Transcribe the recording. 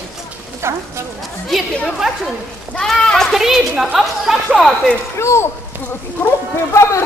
Діти, ви бачили? Да. Потрібно обскакати. Круг. Круг.